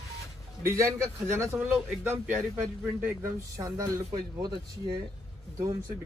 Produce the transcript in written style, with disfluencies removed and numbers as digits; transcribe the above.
Design का खजाना समझ लो, एकदम प्यारी प्यारी प्रिंट है, एकदम शानदार लुक वाइज बहुत अच्छी है, धूम से।